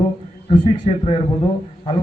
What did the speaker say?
ಕೃಷಿ ಕ್ಷೇತ್ರ ಇರ್ಬೋದು, ಹಲವು.